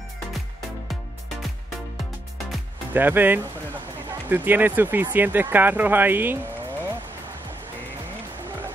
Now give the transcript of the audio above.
Devin, ¿tú tienes suficientes carros ahí?